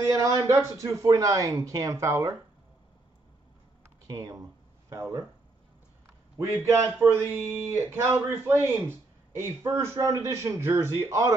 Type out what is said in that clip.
The Anaheim Ducks at 249, Cam Fowler. Cam Fowler. We've got for the Calgary Flames a first round edition jersey auto.